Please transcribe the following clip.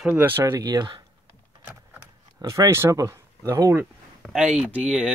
Pull this out again. It's very simple. The whole idea